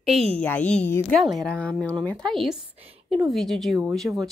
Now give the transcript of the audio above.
E aí, galera, meu nome é Thaís e no vídeo de hoje eu vou